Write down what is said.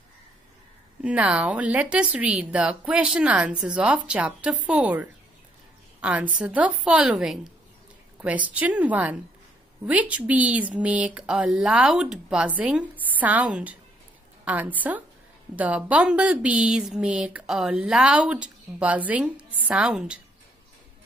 Now let us read the question answers of chapter 4. Answer the following. Question 1. Which bees make a loud buzzing sound? Answer. The bumblebees make a loud buzzing sound.